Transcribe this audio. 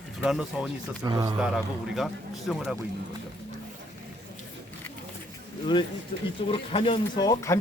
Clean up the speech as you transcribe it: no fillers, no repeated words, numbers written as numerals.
두란노 서원이 있었을 것이다라고 우리가 추정을 하고 있는 거죠. 이쪽으로 가면서.